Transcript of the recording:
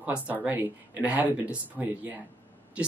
Request already, and I haven't been disappointed yet. Just